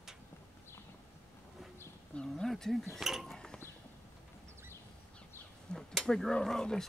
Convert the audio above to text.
Well, that's interesting. I have to figure out how this